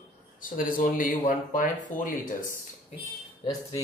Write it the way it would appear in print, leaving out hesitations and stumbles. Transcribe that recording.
So there is only 1.4 liters. Okay. Just 3